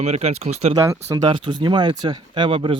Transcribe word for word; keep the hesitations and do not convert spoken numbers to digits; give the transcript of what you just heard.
Американському стандарту знімається Ева.